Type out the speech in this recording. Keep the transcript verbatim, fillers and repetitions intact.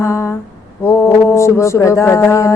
ॐ शुभप्रदाय.